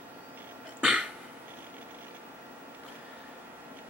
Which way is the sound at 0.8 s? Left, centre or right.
Centre.